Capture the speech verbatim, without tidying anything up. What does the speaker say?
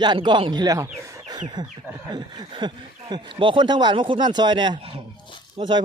ย่านกล้องนี่แล้ว บอกคนทั้งบ้านมาขุดมันซอยเนี่ย มาซอย